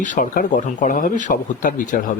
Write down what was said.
সরকার গঠন করা হবে, সব হত্যার বিচার হবে।